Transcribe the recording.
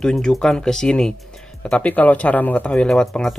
Tunjukkan ke sini. Tetapi kalau cara mengetahui lewat pengaturan